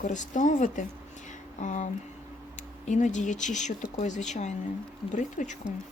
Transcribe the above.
Використовувати. Іноді я чищу такою звичайною бритвочкою.